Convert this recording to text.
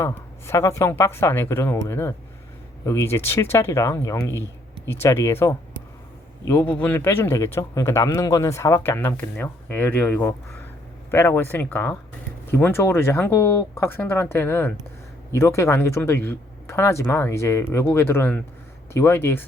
사각형 박스 안에 그려놓으면은 여기 이제 7짜리랑 0, 2, 2짜리에서 이 부분을 빼주면 되겠죠? 그러니까 남는 거는 4밖에 안 남겠네요. area 이거 빼라고 했으니까. 기본적으로 이제 한국 학생들한테는 이렇게 가는 게 좀 더 편하지만 이제 외국 애들은 dy dx.